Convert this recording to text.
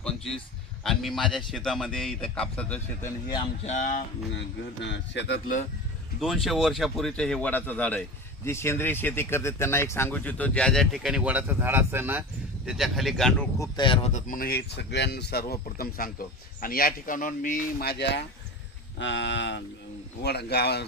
25 आणि मी माझ्या शेतामध्ये इथं कापसाचं शेत आणि हे आमच्या शेतातलं 200 वर्षापूर्वीचं हे वडाचं झाड आहे. जी सेंद्रिय शेती करते त्यांना एक सांगू इच्छितो, ज्या ज्या ठिकाणी वडाचं झाड असतं ना, त्याच्या खाली गांडूळ खूप तयार होतात, म्हणून हे सगळ्यांना सर्वप्रथम सांगतो. आणि या ठिकाणाहून मी माझ्या वड गाव.